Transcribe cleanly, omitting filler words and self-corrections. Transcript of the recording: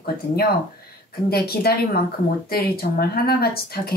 거든요. 근데 기다린 만큼 옷들이 정말 하나같이 다